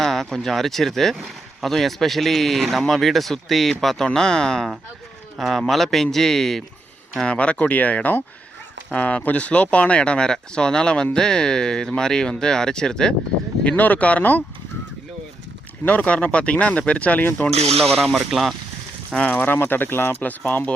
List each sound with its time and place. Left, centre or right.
0.0 s speech: centre
7.2 s speech: centre
13.7 s speech: left
16.0 s speech: centre
19.3 s speech: left
20.5 s speech: left